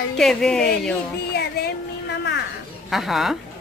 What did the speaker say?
Qué bello. Feliz día de mi mamá. Ajá.